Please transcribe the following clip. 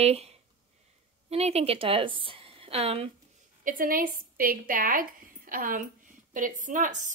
And I think it does. It's a nice big bag, but it's not